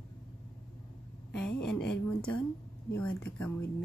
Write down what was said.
Eh, and Edmonton, you want to come with me?